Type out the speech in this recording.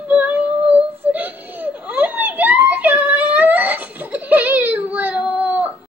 Miles. Oh my gosh, oh my gosh, is little.